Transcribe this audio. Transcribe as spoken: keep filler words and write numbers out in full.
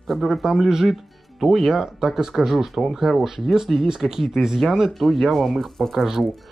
который там лежит, то я так и скажу, что он хороший. Если есть какие-то изъяны, то я вам их покажу.